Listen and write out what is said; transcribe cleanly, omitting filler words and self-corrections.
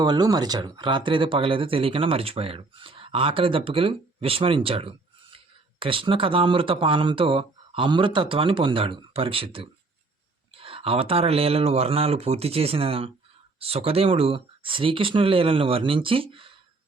వాళ్ళు మరిచాడు. రాత్రి ఏదో పగలేదో తెలియకుండా మర్చిపోయాడు. ఆకలి దప్పికలు విస్మరించాడు. కృష్ణ కథామృత పానంతో అమృతత్వాన్ని పొందాడు పరీక్షిత్తు. అవతార లీలలు వర్ణాలు పూర్తి చేసిన శుకదేవుడు శ్రీకృష్ణుడి లీలలను వర్ణించి.